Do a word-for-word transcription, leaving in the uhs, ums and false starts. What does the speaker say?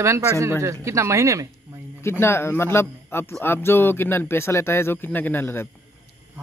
Seven percent interest कितना महीने में? महीने। कितना मतलब आप आप जो कितना पैसा लेता है, जो कितना कितना लेता है?